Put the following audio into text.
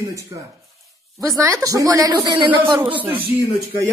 Жіночка. Ви знаєте, що воля Ви мені просто людини не сказали, що ви просто порушена? жіночка. Я